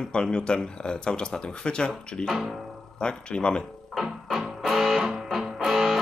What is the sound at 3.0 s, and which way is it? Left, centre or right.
Speech, left.